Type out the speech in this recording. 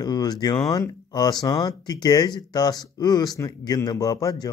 ٲس دِوان آسان، تِکیازِ تس ٲس نہٕ گِنٛدنہٕ باپتھ جاے۔